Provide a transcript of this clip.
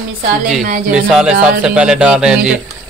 मसाले सबसे पहले डाल रहे हैं जी।